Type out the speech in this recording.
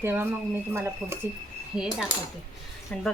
तेव्हा मग मी तुम्हाला पुढची हे दाखवते. आणि बघ.